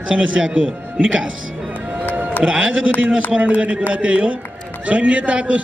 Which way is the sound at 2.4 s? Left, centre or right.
Right.